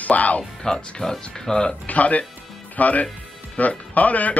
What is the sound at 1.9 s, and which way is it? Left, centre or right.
Speech, left.